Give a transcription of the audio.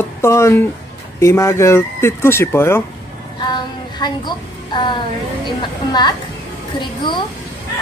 어떤 음악을 듣고 싶어요? 한국 음악 그리고.